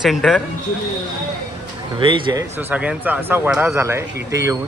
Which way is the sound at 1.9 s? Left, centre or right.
Centre.